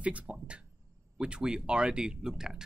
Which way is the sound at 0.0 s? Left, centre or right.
Right.